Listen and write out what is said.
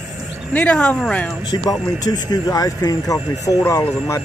Need to hover around. She bought me 2 scoops of ice cream, cost me $4 of my